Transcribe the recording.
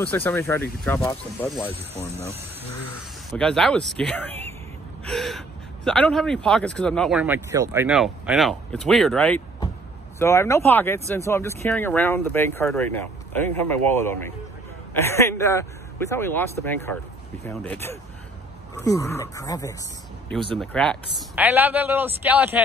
Looks like somebody tried to drop off some Budweiser for him, though. But guys, that was scary. So I don't have any pockets because I'm not wearing my kilt. I know, I know. It's weird, right? So I have no pockets, and so I'm just carrying around the bank card right now. I didn't have my wallet on me. And we thought we lost the bank card. We found it. In the crevice. It was in the cracks. I love the little skeleton.